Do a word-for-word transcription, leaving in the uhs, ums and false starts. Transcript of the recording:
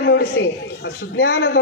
ಮೂಡಿಸಿ ಸುಜ್ಞಾನದ.